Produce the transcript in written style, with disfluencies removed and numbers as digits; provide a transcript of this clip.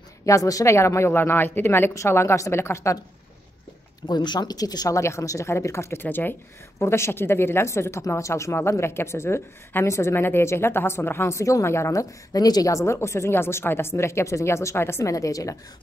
Yazılışı və yaranma yollarına aiddir. Deməli, uşaqların qarşısına belə kartlar qoymuşam. 2-2 uşaqlar yaxınlaşacaq, hərə bir kart götürəcək. Burada şəkildə verilən sözü tapmağa çalışmalılar, mürəkkəb sözü. Həmin sözü mənə deyəcəklər. Daha sonra hansı yolla yaranıb və necə yazılır, o sözün yazılış qaydası, mürəkkəb sözün yazılış qaydası mənə deyəcəklər.